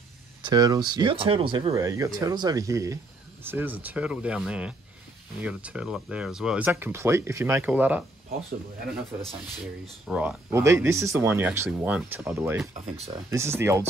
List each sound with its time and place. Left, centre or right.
0.4 s speech: centre
10.0 s speech: centre